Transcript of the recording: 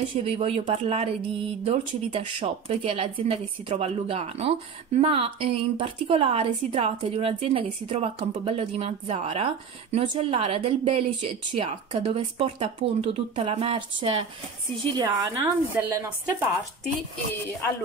Invece vi voglio parlare di Dolce Vita Shop, che è l'azienda che si trova a Lugano, ma in particolare si tratta di un'azienda che si trova a Campobello di Mazara, Nocellara del Belice CH, dove esporta appunto tutta la merce siciliana delle nostre parti e a